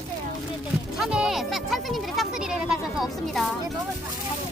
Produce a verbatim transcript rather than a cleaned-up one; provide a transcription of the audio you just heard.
참에 찬스님들이 싹쓸이를 해가셔서 없습니다.